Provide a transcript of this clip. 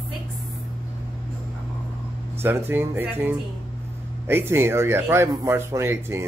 6, 17, 18? 17. 18, oh yeah, probably March 2018.